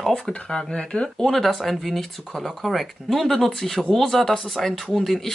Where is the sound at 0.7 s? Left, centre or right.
Left.